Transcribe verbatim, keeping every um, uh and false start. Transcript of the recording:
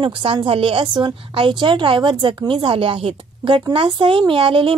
नुकसान झाले असून आयचर ड्रायव्हर जखमी झाले आहेत. घटनास्थळी मिळालेली.